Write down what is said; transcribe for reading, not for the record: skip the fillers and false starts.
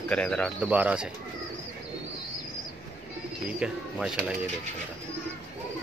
करें ज़रा दोबारा से, ठीक है। माशाल्लाह ये देखें ज़रा।